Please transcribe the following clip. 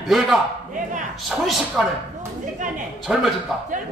내가 순식간에 젊어진다.